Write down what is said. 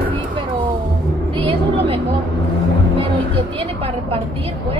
Sí, pero sí, eso es lo mejor. Pero el que tiene para repartir, pues.